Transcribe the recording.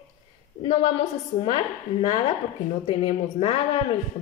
No vamos a sumar nada porque no tenemos nada, no.